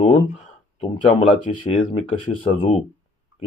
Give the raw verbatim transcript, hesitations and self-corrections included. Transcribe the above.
तुमच्या मुलाची शेज मी कशी सजवू? की.